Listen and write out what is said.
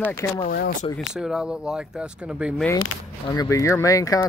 That camera around so you can see what I look like. That's going to be me. I'm going to be your main contact.